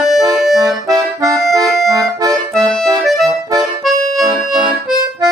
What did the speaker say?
(no speech)